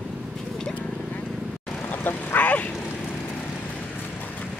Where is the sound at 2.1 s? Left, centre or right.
Left.